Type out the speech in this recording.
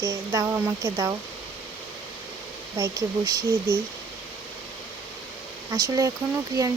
দাও আমাকে দাও, বাইকে বসিয়ে দিই। আসলে এখনও ক্রিয়ান।